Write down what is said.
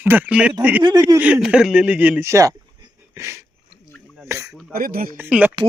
धरलेली गेली, धरलेली गेली शा. अरे. लपू.